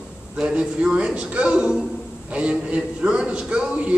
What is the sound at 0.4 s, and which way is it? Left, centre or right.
A man's voice, centre.